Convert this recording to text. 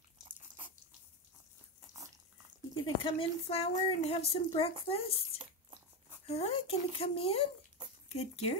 You gonna come in, Flower, and have some breakfast? Huh? Can you come in? Good girl.